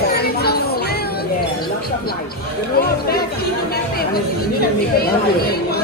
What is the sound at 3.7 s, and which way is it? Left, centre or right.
Speech, left.